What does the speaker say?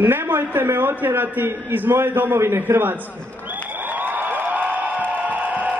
Nemojte me otjerati iz moje domovine Hrvatske.